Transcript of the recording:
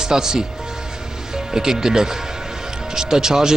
Ստացի։ Եկեք գնանք։ Ճիշտ է, չարժե։